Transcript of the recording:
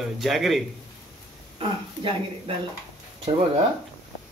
Jaggery. జాగిరి బెల్లం. సరిపోదా?